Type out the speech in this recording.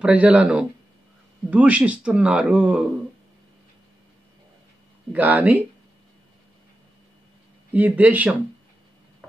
ప్రజలను దూషిస్తున్నారు. కానీ ఈ దేశం.